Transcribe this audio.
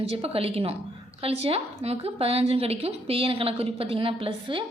5 அப்போ கழிக்கணும். கழிச்சா நமக்கு 15ன்னு கிடைக்கும். பெரிய எண்ணுக்கான குறிப்பு பார்த்திங்கன்னா ப்ளஸ்ஸு.